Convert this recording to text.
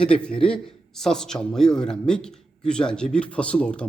Hedefleri saz çalmayı öğrenmek, güzelce bir fasıl ortamı.